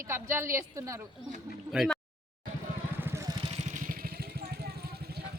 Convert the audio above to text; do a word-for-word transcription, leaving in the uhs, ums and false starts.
కబ్జాలు చేస్తున్నారు. రైట్.